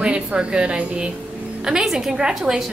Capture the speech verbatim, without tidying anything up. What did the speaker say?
Waited for a good I V. Amazing, congratulations.